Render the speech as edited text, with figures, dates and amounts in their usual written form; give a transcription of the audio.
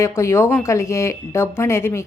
యొక్క యోగం కలిగే డబ్బు అనేది మీకు.